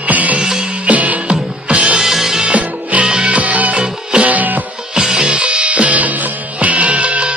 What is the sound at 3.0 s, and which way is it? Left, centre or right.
Music, right.